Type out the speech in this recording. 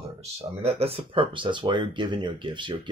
I mean, that's the purpose. That's why you're given your gifts. You're